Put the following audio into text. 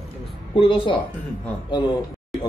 これがさ、